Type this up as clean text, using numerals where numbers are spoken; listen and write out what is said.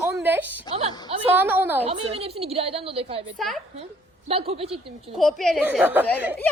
15. Ama Soğanı 16. Ama ben hepsini Giray'dan dolayı kaybettim. Sen? Ben kopya çektim üçünü. Kopyayla çekti, evet.